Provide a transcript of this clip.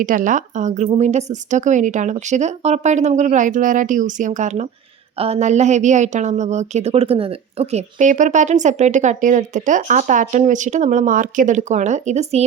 വേണ്ടിയിട്ടല്ല, ഗ്രൂമിന്റെ സിസ്റ്റർക്ക് വേണ്ടിയിട്ടാണ്. പക്ഷേ ഇത് ഉറപ്പായിട്ടും നമുക്കൊരു ബ്രൈഡൽ വെയർ ആയിട്ട് യൂസ് ചെയ്യാം. കാരണം നല്ല ഹെവി ആയിട്ടാണ് നമ്മൾ വർക്ക് ചെയ്ത് കൊടുക്കുന്നത്. Okay, paper pattern separate cut ചെയ്തെടുത്തിട്ട് ആ പാറ്റേൺ വെച്ചിട്ട് നമ്മൾ മാർക്ക് ചെയ്തെടുക്കുവാണ്. ഇത് സീം.